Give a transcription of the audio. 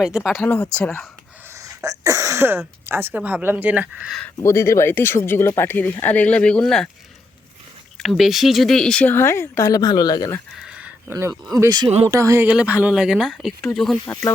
বাড়িতে পাঠানো হচ্ছে না। আজকে ভাবলাম যে না, বৌদিদের বাড়িতেই সবজিগুলো পাঠিয়ে দিই। আর এগুলো বেগুন না বেশি যদি ইসে হয় তাহলে ভালো লাগে না, মানে বেশি মোটা হয়ে গেলে ভালো লাগে না, একটু যখন পাতলা।